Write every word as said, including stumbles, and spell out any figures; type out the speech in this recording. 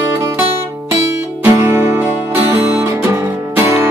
(no speech)